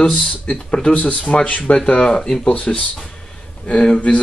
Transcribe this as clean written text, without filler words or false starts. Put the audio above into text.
It produces much better impulses with